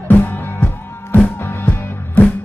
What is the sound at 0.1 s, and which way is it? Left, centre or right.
Music, left.